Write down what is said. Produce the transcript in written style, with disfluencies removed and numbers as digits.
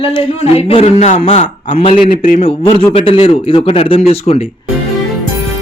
ఎవ్వరున్నా అమ్మ, అమ్మ లేని ప్రేమ ఎవ్వరు చూపెట్టలేరు. ఇది ఒకటి అర్థం చేసుకోండి.